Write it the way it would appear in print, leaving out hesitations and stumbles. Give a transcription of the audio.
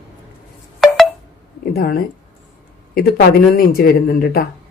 ഇതാണ്. ഇത് 11 ഇഞ്ച് വരുന്നുണ്ട് കേട്ടോ.